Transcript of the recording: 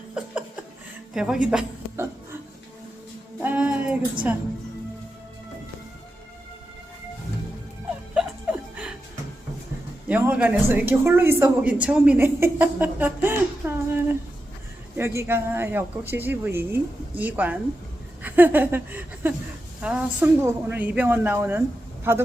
대박이다. 아이고 참. 영화관에서 이렇게 홀로 있어 보긴 처음이네. 아, 여기가 역곡 CGV 2관. 아, 승부 오늘 이병헌 나오는 바둑.